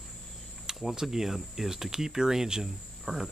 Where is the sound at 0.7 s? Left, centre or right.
Centre.